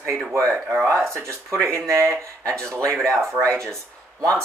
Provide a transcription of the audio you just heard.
to work, alright? So just put it in there and just leave it out for ages. Once